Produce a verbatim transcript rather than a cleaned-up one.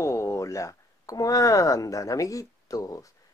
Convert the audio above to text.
Hola, ¿cómo andan, amiguitos?